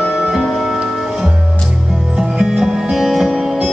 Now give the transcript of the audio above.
(no speech)